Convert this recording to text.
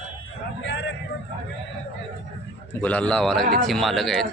गुलाल लावा लागली, ती मालक आहेत.